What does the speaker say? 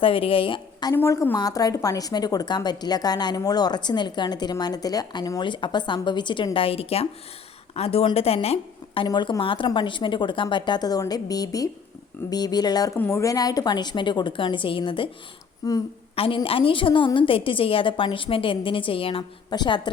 വരികയും അനുമോൾക്ക് മാത്രമായിട്ട് പണിഷ്മെൻറ്റ് കൊടുക്കാൻ പറ്റില്ല. കാരണം അനുമോൾ ഉറച്ചു നിൽക്കുകയാണ് തീരുമാനത്തിൽ. അനുമോൾ അപ്പോൾ സംഭവിച്ചിട്ടുണ്ടായിരിക്കാം. അതുകൊണ്ട് തന്നെ അനുമോൾക്ക് മാത്രം പണിഷ്മെൻറ്റ് കൊടുക്കാൻ പറ്റാത്തത് കൊണ്ട് ബിബിയിലുള്ളവർക്ക് മുഴുവനായിട്ട് പണിഷ്മെൻറ്റ് കൊടുക്കുകയാണ് ചെയ്യുന്നത്. അനീഷൊന്നും ഒന്നും തെറ്റ് ചെയ്യാതെ പണിഷ്മെൻറ്റ് എന്തിനു ചെയ്യണം? പക്ഷേ അത്ര.